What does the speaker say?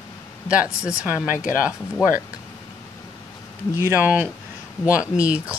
That's the time I get off of work. You don't want me